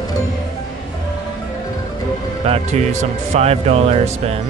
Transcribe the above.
Back to some $5 spins.